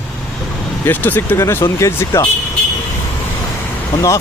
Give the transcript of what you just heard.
ಎಷ್ಟು ಸಿಕ್ತು ಗಣೇಶ್? 1 ಕೆಜಿ ಸಿಕ್ತಾ? ಒಂದು.